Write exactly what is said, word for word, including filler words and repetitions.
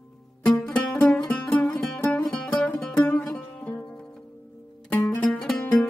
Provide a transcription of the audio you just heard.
(no speech)